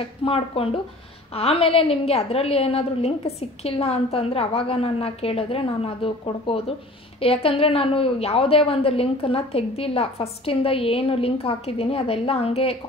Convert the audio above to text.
Check ಮಾಡಿಕೊಂಡು ಆಮೇಲೆ ನಿಮಗೆ ಅದರಲ್ಲಿ ಏನಾದರೂ ಲಿಂಕ್ ಸಿಕ್ಕಿಲ್ಲ ಅಂತಂದರೆ ಆವಾಗ ನನ್ನ ಕೇಳಿದ್ರೆ ನಾನು ಅದು ಕೊಡ್ಬೋದು. ಯಾಕಂದರೆ ನಾನು ಯಾವುದೇ ಒಂದು ಲಿಂಕನ್ನು ತೆಗ್ದಿಲ್ಲ, ಫಸ್ಟಿಂದ ಏನು ಲಿಂಕ್ ಹಾಕಿದ್ದೀನಿ ಅದೆಲ್ಲ ಹಂಗೆ.